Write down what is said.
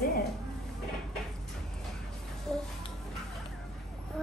It?